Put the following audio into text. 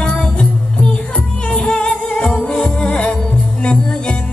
ไม่ให้เห็น แม่ เนื้อเย็น